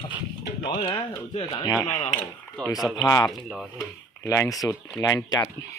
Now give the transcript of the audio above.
ดูสภาพ แรงสุดแรงจัด